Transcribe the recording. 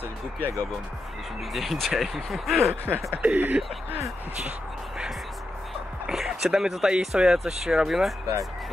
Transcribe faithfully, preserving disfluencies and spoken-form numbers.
Coś głupiego, bo musimy być gdzie indziej. Siadamy tutaj i sobie coś robimy? Tak.